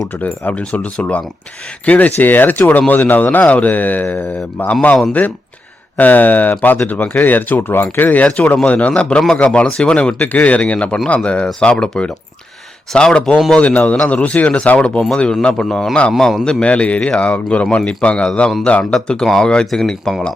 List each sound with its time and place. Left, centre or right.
0.1 s speech: left
2.1 s speech: left
6.0 s speech: left; by 13.3 s centre
13.6 s speech: left; by 20.1 s centre